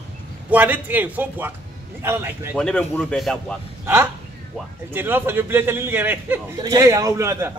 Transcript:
Buwa ne tigɛ yen fo Buwa kan. Ni Ala n'a kira. Bon, ne bɛ n bolo bɛɛ da Buwa kan. Han? Buwa. Cɛ ne b'a fɔ ko biletɛli kɛ dɛ. Cɛ y'an ka wuli ka taa.